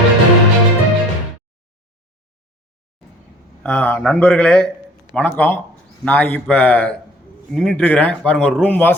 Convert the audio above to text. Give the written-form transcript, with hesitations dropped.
நண்பர்களே வணக்கம். நான் இப்போ நின்றுட்டுருக்கிறேன் பாருங்கள், ஒரு ரூம் வாஷ்.